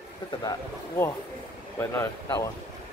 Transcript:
Look at that. Whoa. Wait, no, that one.